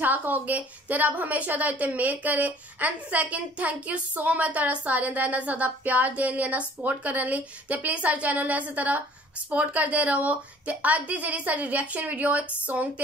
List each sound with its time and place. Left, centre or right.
0.0 s a woman's voice: right